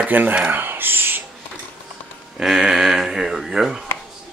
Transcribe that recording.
In the house. And here we go.